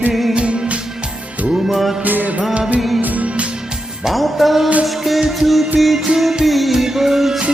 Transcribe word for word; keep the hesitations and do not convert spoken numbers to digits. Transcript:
তোমাকে ভাবি, বাতাসকে চুপি চুপি বলছি।